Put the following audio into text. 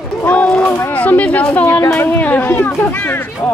Oh, some of it fell out of my hand.